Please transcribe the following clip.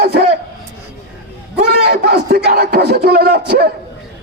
গুলি এই পাশ থেকে আরেক পাশে চলে যাচ্ছে।